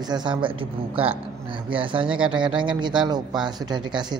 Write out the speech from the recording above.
Bisa sampai dibuka. Nah, biasanya kadang-kadang kan kita lupa sudah dikasih.